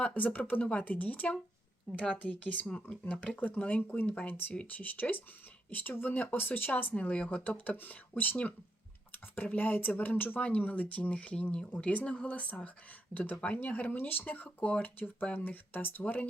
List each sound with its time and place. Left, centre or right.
0.0 s speech: left
2.1 s speech: left
4.3 s speech: left
6.9 s speech: left